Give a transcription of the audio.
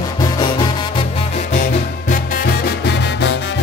(no speech)